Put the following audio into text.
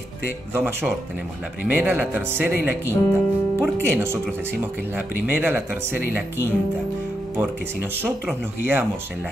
Este do mayor. Tenemos la primera, la tercera y la quinta. ¿Por qué nosotros decimos que es la primera, la tercera y la quinta? Porque si nosotros nos guiamos en la